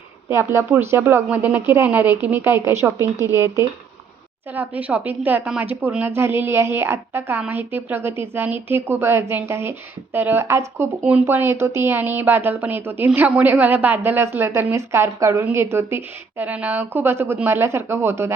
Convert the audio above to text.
ते आपल्या पुढच्या ब्लॉगमध्ये नक्की राहणार आहे की मी काय काय शॉपिंग केली आहे ते. चला, आपली शॉपिंग तर आता माझी पूर्ण झालेली आहे. आत्ता काम आहे ते प्रगतीचं आणि ते खूप अर्जंट आहे. तर आज खूप ऊन पण येत होती आणि बादल पण येत होती, त्यामुळे मला बादल असलं तर मी स्कार्फ काढून घेत होती, कारण खूप असं गुदमरल्यासारखं होत होतं.